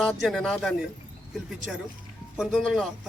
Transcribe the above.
రాజ్య నినాదాన్ని పిలిపించారు. 1900.